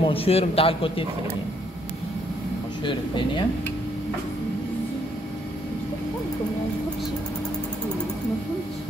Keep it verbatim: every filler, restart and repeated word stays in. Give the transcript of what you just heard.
Emmanchure نتاع ال côté الثاني، ال emmanchure الثانية. ما يعجبكش، ما فهمتش.